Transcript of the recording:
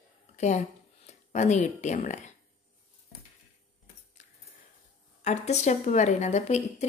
Okay, അപ്പോൾ നീട്ടി നമ്മളെ അടുത്ത സ്റ്റെപ്പ് പറയുന്നത്. അപ്പോൾ ഇത്ര.